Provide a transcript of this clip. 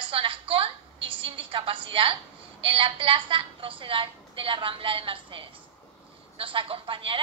Personas con y sin discapacidad en la Plaza Rosedal de la Rambla de Mercedes. Nos acompañará.